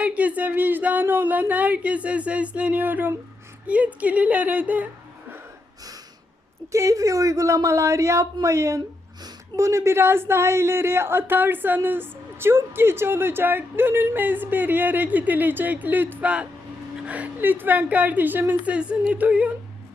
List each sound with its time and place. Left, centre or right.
0.0 s a woman's voice: centre
6.7 s a woman's voice: right; by 19.5 s centre